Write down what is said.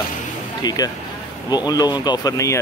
ठीक है, वो उन लोगों का ऑफ़र नहीं है।